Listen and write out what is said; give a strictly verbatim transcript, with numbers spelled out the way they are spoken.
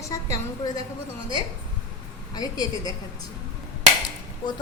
শাক কেমন করে দেখাবো তোমাদের, আগে কেটে দেখাচ্ছি।